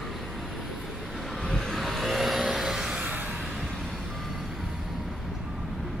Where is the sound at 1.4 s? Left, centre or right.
Centre.